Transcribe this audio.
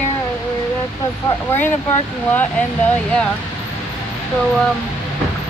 We're in the parking lot, and yeah. So.